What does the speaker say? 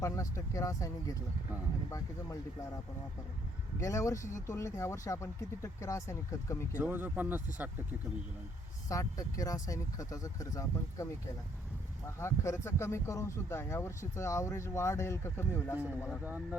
50% रासायनिक घेतलं आणि बाकीचं मल्टीप्लायर आपण वापरलं. गेल्या वर्षीच्या तुलनेत ह्या वर्षी आपण किती टक्के रासायनिक खत कमी केलं? जवळजवळ 50 ते 60% कमी केला. 60% रासायनिक खताचा खर्च आपण कमी केला. मग हा खर्च कमी करून सुद्धा ह्या वर्षीचं ॲव्हरेज वाढेल का कमी होईल असं तुम्हाला याचा अंदाज?